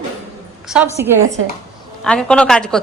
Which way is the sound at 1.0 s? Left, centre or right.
Centre.